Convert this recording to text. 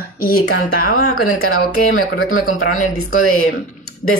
Y cantaba con el karaoke, me acuerdo que me compraron el disco de